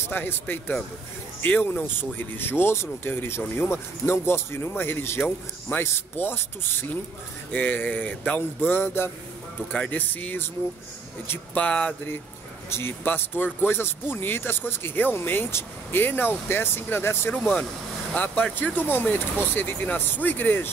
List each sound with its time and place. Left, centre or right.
0.0 s speech: left
9.7 s speech: left
11.5 s speech: centre
12.6 s speech: left
17.3 s speech: left